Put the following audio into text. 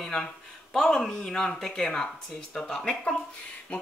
Palmiinan tekemä siis mekko.